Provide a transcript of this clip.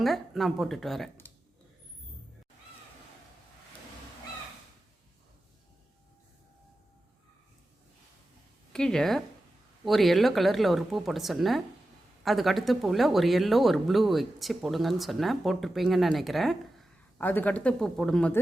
நான் போட்டுட்டு வரேன். கீழே ஒரு எல்லோ கலரில் ஒரு பூ போட சொன்னேன். அதுக்கு அடுத்த பூவில் ஒரு எல்லோ ஒரு ப்ளூ வச்சு போடுங்கன்னு சொன்னேன். போட்டிருப்பீங்கன்னு நினைக்கிறேன். அதுக்கு அடுத்த பூ போடும்போது.